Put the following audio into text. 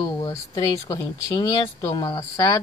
Duas, três correntinhas, dou uma laçada.